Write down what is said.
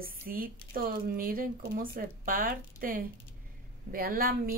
Miren cómo se parte. Vean la.